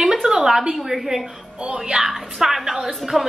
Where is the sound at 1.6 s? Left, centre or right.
Right.